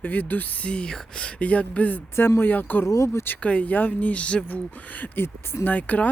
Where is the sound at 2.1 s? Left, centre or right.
Left.